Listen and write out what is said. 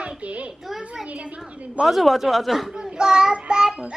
맞아, 맞아, 맞아.